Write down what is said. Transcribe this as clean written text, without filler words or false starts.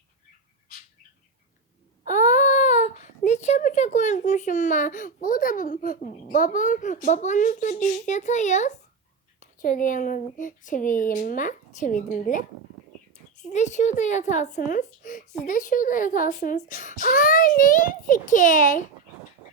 Aa, ne çabucak unutmuşum ben. Burada babanızla biz yatayız. Şöyle yanına çevireyim ben. Çevirdim bile. Siz de şurada yatarsınız. Siz de şurada yatarsınız. Aa, ne fikir.